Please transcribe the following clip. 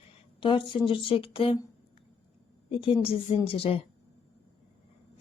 4 zincir çektim. İkinci zincire.